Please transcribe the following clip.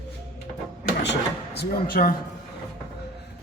Nasze złącza.